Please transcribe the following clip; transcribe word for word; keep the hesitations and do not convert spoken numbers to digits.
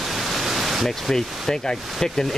Makes me think I picked an